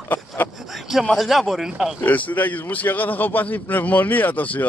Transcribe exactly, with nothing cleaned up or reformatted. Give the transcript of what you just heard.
Και μαλλιά μπορεί να έχω. Εσύ θα έχεις μουσια, εγώ θα έχω πάθει πνευμονία τόση ώρα.